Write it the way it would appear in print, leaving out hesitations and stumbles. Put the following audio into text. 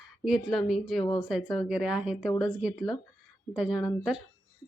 घेतलं मी जे ववसायचं वगैरे आहे तेवढंच घेतलं. त्याच्यानंतर.